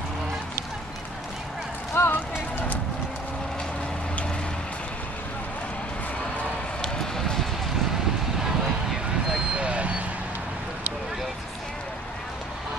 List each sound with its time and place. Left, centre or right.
2.0 s run: left
6.8 s run: centre
9.5 s vehicle: right